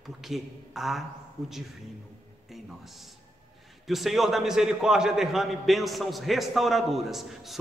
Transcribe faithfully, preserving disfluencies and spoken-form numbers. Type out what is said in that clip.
Porque há o divino em nós. Que o Senhor da Misericórdia derrame bênçãos restauradoras.